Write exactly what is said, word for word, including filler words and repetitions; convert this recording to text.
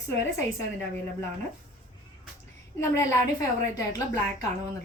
വരെ സൈസ് അതിന്റെ അവൈലബിൾ ആണ്. നമ്മുടെ എല്ലാവരുടെയും ഫേവറേറ്റ് ആയിട്ടുള്ള ബ്ലാക്ക് ആണ് വന്നിട്ടുള്ളത്.